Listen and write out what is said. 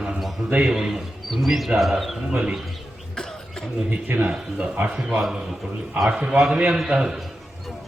ನಮ್ಮ ಹೃದಯವನ್ನು ತುಂಬಿದ್ದಾರ, ತುಂಬಲಿ, ಇನ್ನು ಹೆಚ್ಚಿನ ಒಂದು ಆಶೀರ್ವಾದವನ್ನು ಕೊಡಲಿ. ಆಶೀರ್ವಾದವೇ ಅಂತಹದ್ದು.